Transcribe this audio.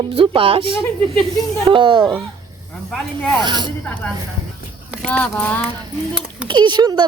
Pass. ও বাবা, কি সুন্দর।